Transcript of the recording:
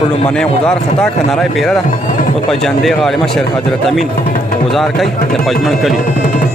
لومړنی غزار خطا که نری پیره ده. او په جندې غاړې مشر حضرت امین غزار کوي د پژمن کلي.